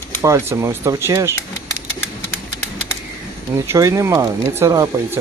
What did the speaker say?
Пальцями ось товчеш. Нічого й нема, не царапається.